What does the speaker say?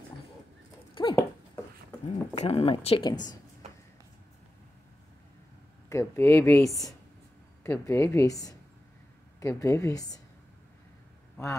Come here. I'm counting my chickens. Good babies. Good babies. Good babies. Wow.